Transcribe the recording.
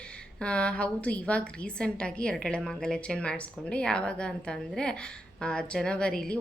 ಹೌದು, ಇವಾಗ ರೀಸೆಂಟಾಗಿ ಎರಡೆಳೆ ಮಾಂಗಲ್ಯ ಚೈನ್ ಮಾಡಿಸ್ಕೊಂಡೆ. ಯಾವಾಗ ಅಂತ ಅಂದರೆ ಜನವರಿಲಿ.